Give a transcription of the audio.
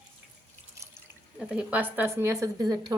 आता हे 5 तास मी असंच भिजत ठेवणार.